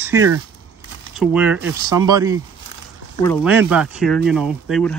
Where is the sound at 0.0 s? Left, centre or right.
Centre.